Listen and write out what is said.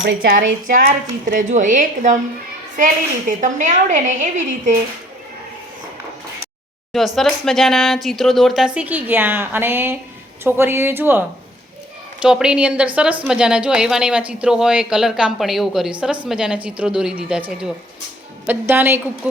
આપણે ચારે ચાર ચિત્ર જુઓ, એકદમ સહેલી રીતે તમને આવડે ને એવી રીતે. જો, સરસ મજાના ચિત્રો દોરતા શીખી ગયા. અને છોકરીઓએ જુઓ, ચોપડીની અંદર સરસ મજાના, જુઓ, એવા ને એવા ચિત્રો હોય, કલર કામ પણ એવું કર્યું, સરસ મજાના ચિત્રો દોરી દીધા છે. જુઓ, બધાને ખૂબ ખૂબ.